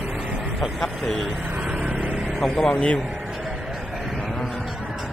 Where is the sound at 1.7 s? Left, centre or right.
Right.